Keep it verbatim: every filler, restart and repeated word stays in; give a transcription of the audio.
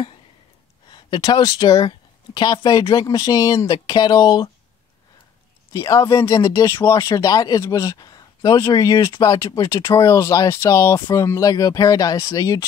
The toaster, the cafe drink machine, the kettle, the ovens, and the dishwasher. That is was those are used by t- tutorials I saw from Lego Paradise, the YouTube.